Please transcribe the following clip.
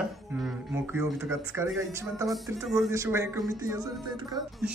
うん、木曜日とか疲れが一番溜まってるところで翔平君見て癒されたりとか。一